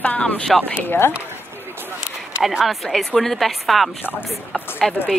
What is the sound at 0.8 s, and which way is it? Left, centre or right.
Speech, left.